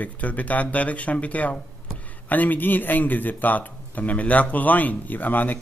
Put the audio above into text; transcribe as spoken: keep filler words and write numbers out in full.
Vector بتاع ال direction بتاعه. أنا مديني ال angles بتاعته، طب نعمل لها cosine، يبقى معنى.